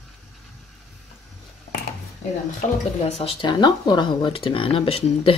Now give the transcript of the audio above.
إذا نخلط ال glaçage تاعنا وراه واجد معنا باش ندهن.